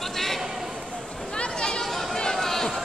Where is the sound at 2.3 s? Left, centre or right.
Centre.